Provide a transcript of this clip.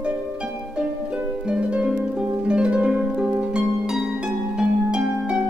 (no speech)